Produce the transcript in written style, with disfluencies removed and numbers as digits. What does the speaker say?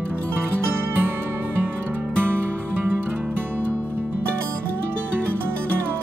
(no speech)